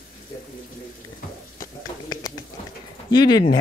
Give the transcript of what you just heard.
You didn't.